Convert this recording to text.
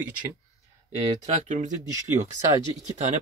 için traktörümüzde dişli yok. Sadece iki tane.